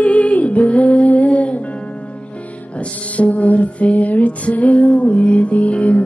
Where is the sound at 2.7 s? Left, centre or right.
Left.